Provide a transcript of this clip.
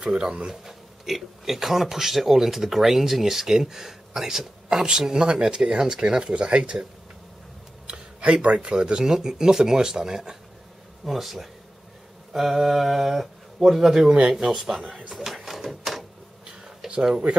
Fluid on them, it kind of pushes it all into the grains in your skin, and it's an absolute nightmare to get your hands clean afterwards. I hate it. Hate brake fluid. There's nothing worse than it, honestly. What did I do with my 8mm spanner? Is there? So we can.